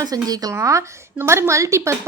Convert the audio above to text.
செஞ்சுக்கலாம். இந்த மாதிரி மல்டி.